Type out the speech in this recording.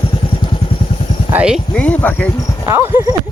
ไอ้ นี่ปลาเข็ง เอ้า